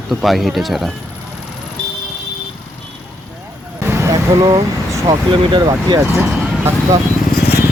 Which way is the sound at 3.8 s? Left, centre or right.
Right.